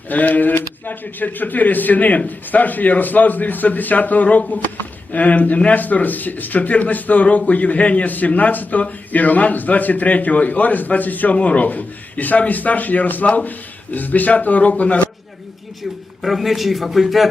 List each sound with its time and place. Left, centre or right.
0.1 s speech: left
16.2 s a man's voice: centre